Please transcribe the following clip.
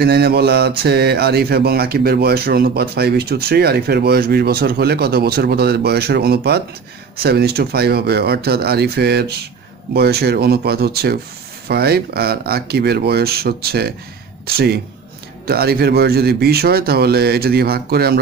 9-এ বলা আছে আরিফ এবং আকিবের বয়সের অনুপাত 5:3। আরিফের বয়স 20 বছর হলে কত বছর পর তাদের বয়সের অনুপাত 7:5 হবে? অর্থাৎ আরিফের বয়সের অনুপাত হচ্ছে 5 আর আকিবের বয়স হচ্ছে 3। তো আরিফের বয়স যদি 20 হয় তাহলে এটা দিয়ে ভাগ করে আমরা